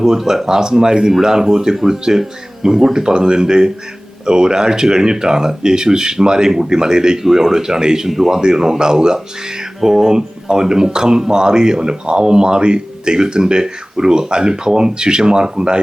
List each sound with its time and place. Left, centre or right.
0.0 s speech: centre